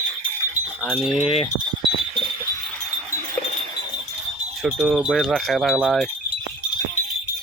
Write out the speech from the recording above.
आणि छोटू बैल राखायला लागलाय.